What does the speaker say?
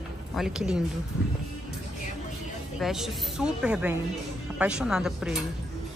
Olha que lindo. Veste super bem. Apaixonada por ele.